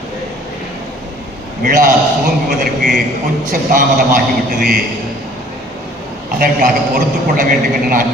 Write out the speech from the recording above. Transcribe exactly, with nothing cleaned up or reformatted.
விழா துவங்குவதற்கு கொஞ்சம் தாமதமாகிவிட்டது. அதற்காக பொறுத்து கொள்ள வேண்டும் என்று நான்.